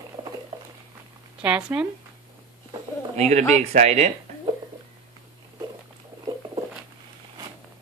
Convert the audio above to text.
Jasmine? Are you going to be excited?